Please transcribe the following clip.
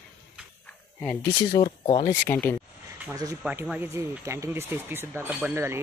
And this is our college canteen. माझ्या जी पाठीमागे जी canteen दिसते, ती सुद्धा आता बंद झाली.